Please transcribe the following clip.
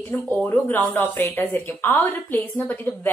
ഓരോ ground operators ആയിരിക്കും. ആ ഒരു പ്ലേസിനെ പറ്റിയിട്ട്.